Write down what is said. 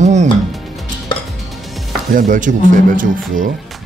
그냥 멸치국수예요, 멸치국수.